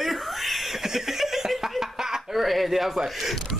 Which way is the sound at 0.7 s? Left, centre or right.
Centre.